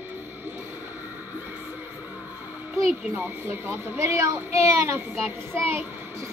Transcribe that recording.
Please do not click off the video, and I forgot to say,